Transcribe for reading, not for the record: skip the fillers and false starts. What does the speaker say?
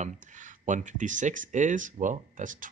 156 is, well, that's